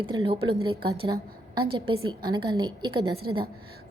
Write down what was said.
మిత్ర లోపల ఉందిలే కాంచన అని చెప్పేసి అనగానే ఇక దశరథ.